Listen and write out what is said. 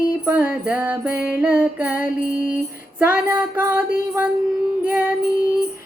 ಪದ ಬೆಳಕಲಿ ಸನಕಾದಿ ವಂದ್ಯನಿ.